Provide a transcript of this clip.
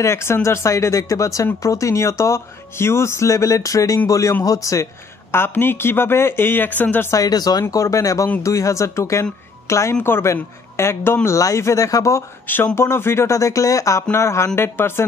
Exchanger সাইডে দেখতে পাচ্ছেন প্রতিনিয়ত হিউজ লেভেলের ট্রেডিং ভলিউম হচ্ছে। আপনি কিভাবে এই এক্সচেঞ্জার সাইডে জয়েন করবেন এবং 2000 টোকেন ক্লাইম করবেন একদম লাইভে দেখাবো। সম্পূর্ণ ভিডিওটা দেখলে আপনার 100%